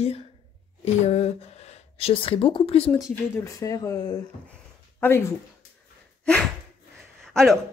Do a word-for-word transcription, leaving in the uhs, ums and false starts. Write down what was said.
Et euh, je serai beaucoup plus motivée de le faire euh, avec vous. Alors,